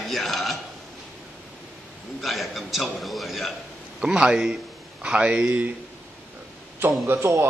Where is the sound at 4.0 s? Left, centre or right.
Centre.